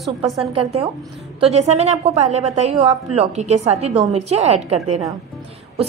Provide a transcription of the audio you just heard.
Soup पसंद करते हो। तो जैसा मैंने आपको पहले बताई हो, आप लौकी के साथ ही 2 मिर्चें ऐड कर देना।